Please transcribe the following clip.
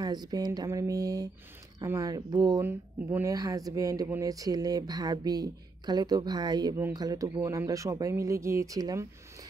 Husband, আমার মেয়ে, আমার বোন, বোনের হাজব্যান্ড, বোনের ছেলে, ভাবি, খালাতো ভাই এবং খালাতো বোন, আমরা সবাই মিলে গিয়েছিলাম।